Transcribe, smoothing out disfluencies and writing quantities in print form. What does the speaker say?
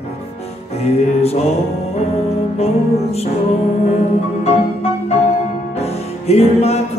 Is almost gone. Hear my